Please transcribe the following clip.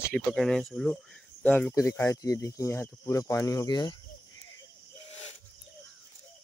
मछली पकड़ रहे हैं सब लोग। तो आप लोग को दिखाई थी, ये देखिए यहाँ तो पूरा पानी हो गया है।